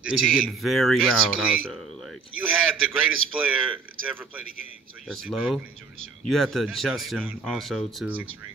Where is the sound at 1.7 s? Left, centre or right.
Centre.